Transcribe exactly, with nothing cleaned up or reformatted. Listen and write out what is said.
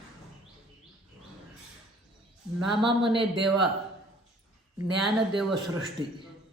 नामा म्हणे देवा, ज्ञानदेव सृष्टी.